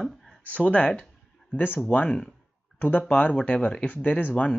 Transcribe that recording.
So that this 1 to the power whatever, if there is 1,